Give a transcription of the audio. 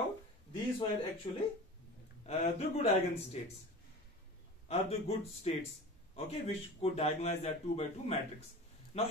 These were actually the good eigenstates, or the good states, okay, which could diagonalize that 2 by 2 matrix. Now